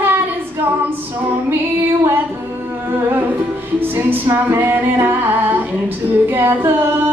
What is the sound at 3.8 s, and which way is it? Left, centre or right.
Music, right.